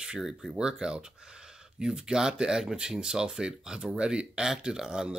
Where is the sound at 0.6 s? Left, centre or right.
Centre.